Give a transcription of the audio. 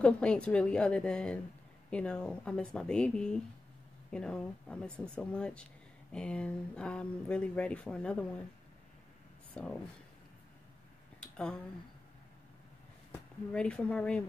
Complaints really, other than, you know, I miss my baby. You know, I miss him so much, and I'm really ready for another one. So, I'm ready for my rainbow.